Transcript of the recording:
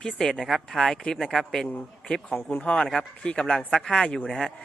พิเศษนะครับท้ายคลิปนะครับเป็นคลิปของคุณพ่อนะครับที่กำลังซักผ้าอยู่นะฮะ